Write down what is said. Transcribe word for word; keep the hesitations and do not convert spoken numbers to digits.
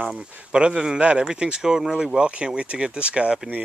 Um, but other than that, everything's going really well. Can't wait to get this guy up in the